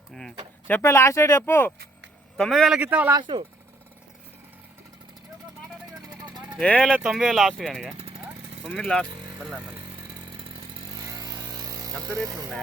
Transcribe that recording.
చెప్పే last rate చెప్పు. 9,000కి ఇస్తావా లాస్ట్? ఏ లేదు, 9,000 లాస్ట్ కానీ ఇక. 9 లాస్ట్. మళ్ళా మళ్ళీ ఎంత రేట్లు ఉన్నాయి?